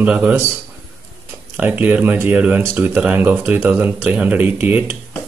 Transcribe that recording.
Raghav. I cleared my JEE Advanced with a rank of 3388.